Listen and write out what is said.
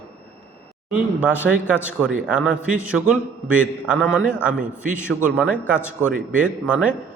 আমি বাসায় কাজ করি। আনা ফি শুগুল বেত। আনা মানে আমি, ফি শুগুল মানে কাজ করি, বেত মানে।